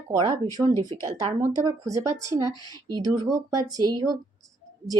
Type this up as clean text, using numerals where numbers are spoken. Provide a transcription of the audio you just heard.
করা ভীষণ ডিফিকাল্ট। তার মধ্যে আবার খুঁজে পাচ্ছি না, ইঁদুর হোক বা যেই হোক। যে।